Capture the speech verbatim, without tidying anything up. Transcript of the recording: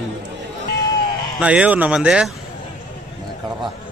నా ఏ ఉన్నా మంది? కడప.